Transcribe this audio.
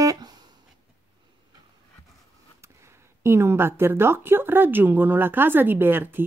In un batter d'occhio raggiungono la casa di Bertie.